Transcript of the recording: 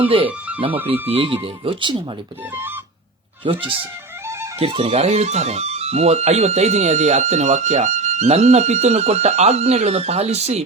ಮುಂದೆ ನಮ್ಮ ಪ್ರೀತಿ ಹೇಗಿದೆ? ಯೋಚನೆ ಮಾಡಿ ಪ್ರಿಯರೇ, ಯೋಚಿಸಿ. ಕೀರ್ತನೆಗಾರ ಹೇಳುತ್ತಾರೆ, 55ನೇ ಅಧ್ಯಾಯ 10ನೇ ವಾಕ್ಯ, ನನ್ನ ಪಿತನು ಕೊಟ್ಟ ಆಜ್ಞೆಗಳನ್ನು ಪಾಲಿಸಿ.